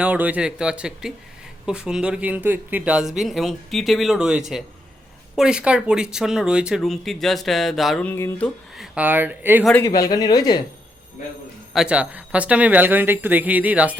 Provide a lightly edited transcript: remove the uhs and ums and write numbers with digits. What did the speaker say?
রয়েছে দেখতে পাচ্ছ একটি খুব সুন্দর কিন্তু একটি ডাস্টবিন এবং টি টেবিলও রয়েছে। পরিষ্কার পরিচ্ছন্ন রয়েছে রুমটি, জাস্ট দারুণ কিন্তু। আর এই ঘরে কি ব্যালকনি রয়েছে? আচ্ছা, ফার্স্ট আমি ব্যালকনিটা একটু দেখিয়ে দিই। রাস্তা।